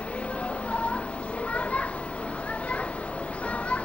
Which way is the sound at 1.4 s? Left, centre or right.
Left.